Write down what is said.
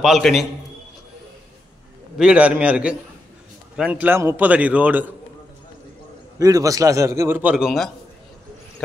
Balcony. வீடு அருமையாக இருக்குது. ஃப்ரண்ட்டில் 30 அடி ரோடு. வீடு ஃபஸ்ட் கிளாஸாக இருக்குது. விருப்பம் இருக்கவங்க.